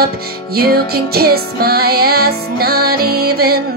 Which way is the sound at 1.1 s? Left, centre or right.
Right.